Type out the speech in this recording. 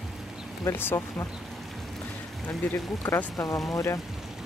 В Эль-Сохна, на берегу Красного моря.